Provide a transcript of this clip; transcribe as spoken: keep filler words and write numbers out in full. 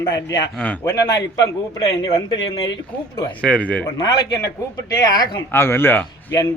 இல்லையா? ஆ. உன்னை நான் இப்ப கூப்பிட, நீ வந்து கூப்பிடுவாரு. சரி சரி. ஒரு நாளைக்கு என்ன கூப்பிட்டே ஆகும். ஆகும் இல்லையா? என்.